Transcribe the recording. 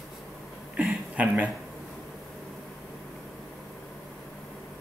ทันไหม